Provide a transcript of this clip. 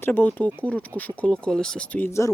Треба оту курочку, що коло колеса стоїть, за.